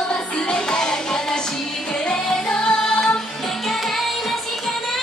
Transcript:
忘れたら悲しいけれど、だから今しかない。